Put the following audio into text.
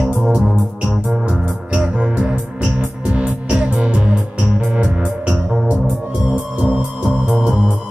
(no speech)